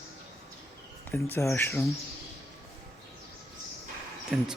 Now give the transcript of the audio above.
त्यांचा आश्रम, त्यांचं.